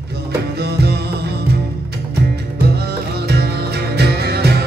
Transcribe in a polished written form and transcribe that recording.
Da, da, da.